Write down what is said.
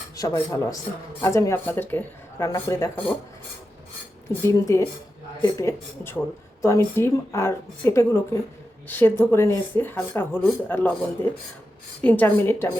সবাই ভালো আছেন। আজ আমি আপনাদেরকে রান্না করে দেখাবো ডিম দিয়ে পেঁপে ঝোল। তো আমি ডিম আর পেঁপেগুলোকে সেদ্ধ করে নিয়েছি হালকা হলুদ আর লবণ দিয়ে 3-4 মিনিট আমি।